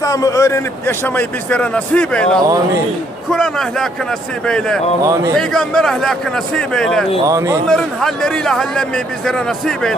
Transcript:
İslam'ı öğrenip yaşamayı bizlere nasip eyle. Amin. Kur'an ahlakı nasip eyle. Amin. Peygamber ahlakı nasip eyle. Amin. Onların halleriyle hallenmeyi bizlere nasip eyle.